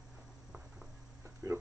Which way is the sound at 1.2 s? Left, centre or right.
Right.